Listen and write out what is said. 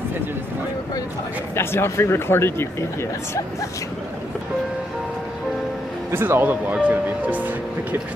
That's not pre-recorded, you idiots. This is all the vlog's gonna be, just like the kid.